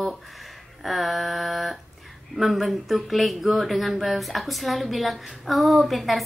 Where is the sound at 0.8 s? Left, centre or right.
Centre.